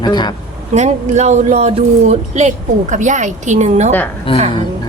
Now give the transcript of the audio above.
นะครับ งั้นเรารอดูเลขปู่กับย่าอีกทีหนึ่งเนาะ จ้ะ ค่ะ